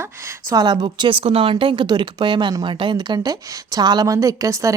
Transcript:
So అలా book చేసుకున్నామంటే ఇంకా దొరికిపోయామే అనమాట. ఎందుకంటే చాలామంది ఎక్కేస్తారు.